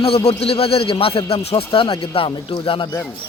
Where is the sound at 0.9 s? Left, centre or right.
Left.